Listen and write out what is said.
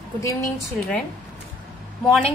Good evening, children. Morning.